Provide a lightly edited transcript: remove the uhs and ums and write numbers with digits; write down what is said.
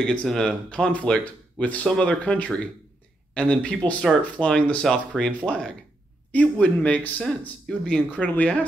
Gets in a conflict with some other country, and then people start flying the South Korean flag. It wouldn't make sense. It would be incredibly.